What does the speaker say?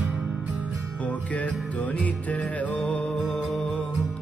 ポケットに手を。